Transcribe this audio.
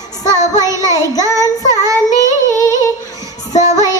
सबैलाई गन्छ नि सबै।